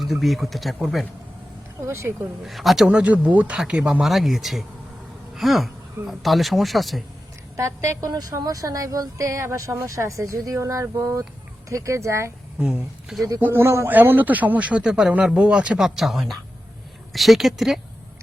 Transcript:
যদি বিয়ে করতে চায় করবেন? অবশ্যই করব। আচ্ছা, ওনার যদি বউ থাকে বা মারা গিয়েছে, হ্যাঁ, তাহলে সমস্যা আছে? তাতে কোনো সমস্যা নাই বলতে আবার সমস্যা আছে যদি ওনার বউ থেকে যায়। যদি কোনো ওনার এমনও তো সমস্যা হতে পারে, ওনার বউ আছে বাচ্চা হয় না, সেই ক্ষেত্রে?